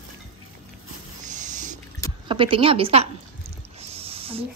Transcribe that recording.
Kepitingnya habis, Kak? Habis.